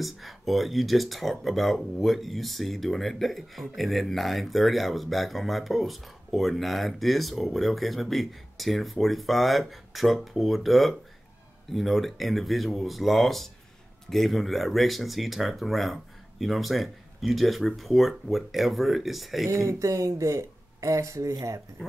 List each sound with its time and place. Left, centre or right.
0.0 s speech: centre
19.4 s speech: right